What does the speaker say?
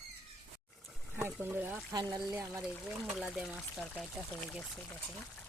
হ্যাঁ বন্ধুরা, ফাইনালি আমার এই যে মূলা দিয়ে মাছ তরকারিটা হয়ে গেছে, দেখেন।